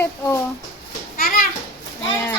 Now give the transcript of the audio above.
Oh. Tara! Ayan.